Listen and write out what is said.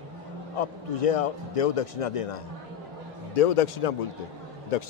अब तुझे देव दक्षिणा देना है. देव दक्षिणा बोलते. दक्षिणा.